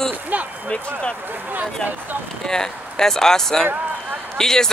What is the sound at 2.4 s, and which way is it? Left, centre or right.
Speech, centre.